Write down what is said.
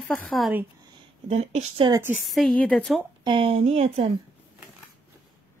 الفخار. إذن اشترت السيدة آنية.